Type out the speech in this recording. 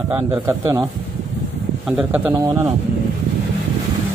Naka-undercut to, no? Undercut to nung una, no?